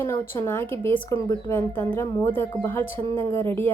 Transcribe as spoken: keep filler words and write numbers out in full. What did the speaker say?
ನಾವು ಚೆನ್ನಾಗಿ ಬೇಯಿಸ್ಕೊಂಡು ಬಿಟ್ವಿ ಅಂತಂದ್ರೆ ಮೋದಕ್ ಬಹಳ ಚಂದಂಗೆ ರೆಡಿ.